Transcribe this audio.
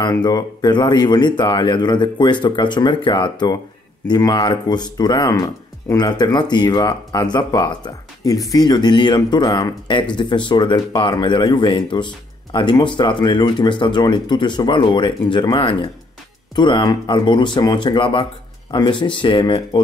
Per l'arrivo in Italia durante questo calciomercato di Marcus Thuram, un'alternativa a Zapata. Il figlio di Lilian Thuram, ex difensore del Parma e della Juventus, ha dimostrato nelle ultime stagioni tutto il suo valore in Germania. Thuram al Borussia Mönchengladbach ha messo insieme